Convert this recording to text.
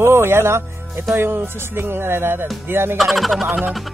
Oh, yan ah. Ito yung sizzling ano natin. Hindi namin kakain ito maanghang.